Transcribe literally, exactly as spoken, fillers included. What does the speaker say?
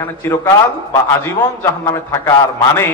চিরকাল বা আজীবন জাহান্নামে থাকার মানে।